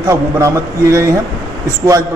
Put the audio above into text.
था वो बरामद किए गए हैं। इसको आज।